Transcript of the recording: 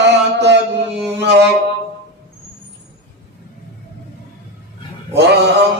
تنهر.